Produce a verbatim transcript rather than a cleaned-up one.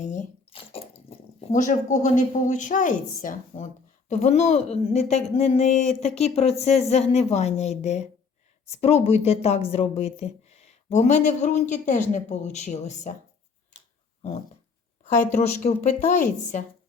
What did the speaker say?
Може, в кого не виходить, от, то воно не, так, не, не такий процес загнивання йде. Спробуйте так зробити. Бо в мене в ґрунті теж не вийшло. От. Хай трошки впитається.